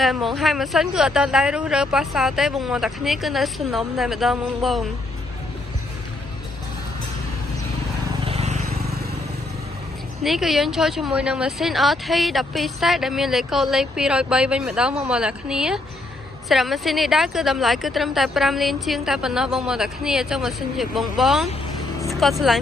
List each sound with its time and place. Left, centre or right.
0.0 s speech: centre
8.1 s vehicle: centre
10.2 s speech: centre